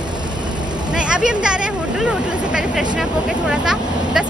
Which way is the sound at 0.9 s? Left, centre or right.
Centre.